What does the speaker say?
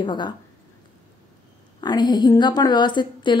बघा, आणि हे हिंग पण व्यवस्थित तेलात.